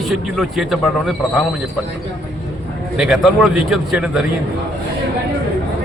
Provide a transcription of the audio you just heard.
షెడ్యూల్లో చేర్చబడడం అనేది ప్రధానమని చెప్పండి. నేను గతంలో కూడా విజ్ఞప్తి చేయడం జరిగింది.